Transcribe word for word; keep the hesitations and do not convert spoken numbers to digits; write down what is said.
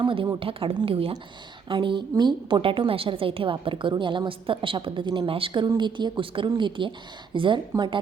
मध्ये मोठ्या काढून घेऊया आणि मी पोटॅटो मॅशरचा इथे वापर करून याला मस्त अशा पद्धतीने मॅश करून घेते आहे, कुस्करून घेते आहे. जर मटार.